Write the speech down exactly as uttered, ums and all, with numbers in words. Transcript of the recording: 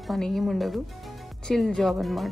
పని ఏమి ఉండదు, చిల్ జాబ్ అనమాట.